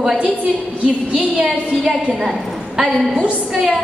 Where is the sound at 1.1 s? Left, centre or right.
Right.